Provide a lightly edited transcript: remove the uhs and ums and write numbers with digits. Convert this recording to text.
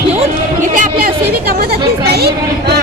घेऊन इथे आपल्या सेविका मदतनीस ताई.